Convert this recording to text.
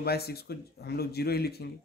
Bye 6 को हम लोग 0 ही लिखेंगे।